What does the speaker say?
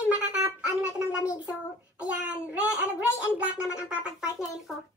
Ano na ito ng lamig. So, ayan, gray and black naman ang papagpartnerin ko.